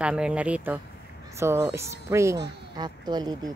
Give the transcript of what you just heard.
Summer na rito. So, spring actually dito.